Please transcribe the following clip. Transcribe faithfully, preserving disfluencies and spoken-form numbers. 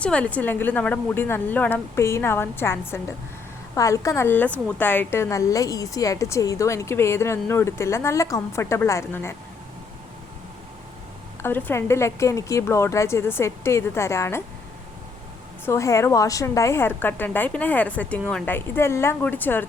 വലിച്ചില്ലെങ്കിൽ നമ്മുടെ മുടി നല്ലോണം പെയിൻ ആവാൻ ചാൻസ് ഉണ്ട്. അപ്പോൾ അൽക്ക നല്ല സ്മൂത്തായിട്ട് നല്ല ഈസി ആയിട്ട് ചെയ്തു. എനിക്ക് വേദന ഒന്നും എടുത്തില്ല, നല്ല കംഫർട്ടബിൾ ആയിരുന്നു ഞാൻ. അവർ ഫ്രണ്ടിലൊക്കെ എനിക്ക് ബ്ലോ ഡ്രൈ ചെയ്ത് സെറ്റ് ചെയ്ത് തരാണ്. So hair wash ഉണ്ടായി, ഹെയർ കട്ട് ഉണ്ടായി, പിന്നെ ഹെയർ സെറ്റിങ്ങും ഉണ്ടായി. ഇതെല്ലാം കൂടി ചേർത്ത്.